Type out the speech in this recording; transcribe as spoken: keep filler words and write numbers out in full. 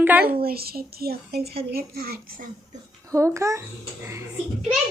काढ. नऊ वर्षाची आपण सगळ्यात लहान सांगतो. हो का? सिक्रेट.